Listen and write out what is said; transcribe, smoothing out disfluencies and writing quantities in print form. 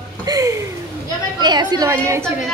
Ella sí lo bañó de chile.